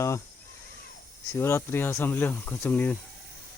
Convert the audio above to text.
శివరాత్రి ఆ సమయంలో కొంచెం.